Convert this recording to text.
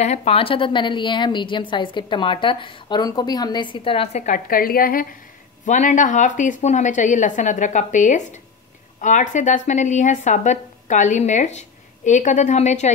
है। 5 अदद मैंने लिए हैं मीडियम साइज़ के टमाटर और उनको भी हमने इसी तरह से कट कर लिया है। 1.5 टीस्पून हमें चाहिए लहसुन अदरक का पेस्ट। 8 से 10 मैंने लिए हैं साबुत काली मिर्च। 1 अदद हमें चाहिए।